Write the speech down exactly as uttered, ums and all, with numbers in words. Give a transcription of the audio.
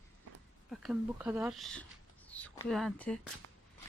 Bakın bu kadar sukulenti.